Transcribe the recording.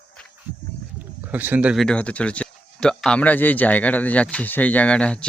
খুব সুন্দর ভিডিও হতে চলেছে। তো আমরা যেই জায়গাটাতে যাচ্ছি সেই জায়গাটা হচ্ছে।